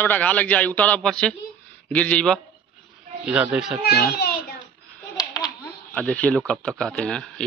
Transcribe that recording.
बेटा घा लग जाए, उतारा ऊपर से गिर जाइबा। इधर देख सकते हैं, और देखिए लोग कब तक आते हैं।